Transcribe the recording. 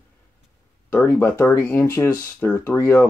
30 by 30 inches. There are three of